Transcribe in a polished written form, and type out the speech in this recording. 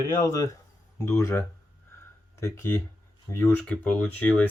Матеріали дуже такі в'юшки получились.